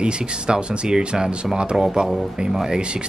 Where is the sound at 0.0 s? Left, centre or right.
Right.